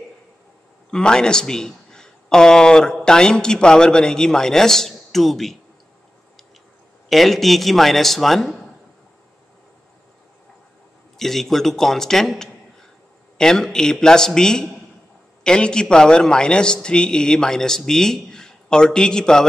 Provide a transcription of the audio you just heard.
minus b और time की power बनेगी -2b। L T की -1 is equal to constant m a plus b, L की power -3a minus b और T की पावर।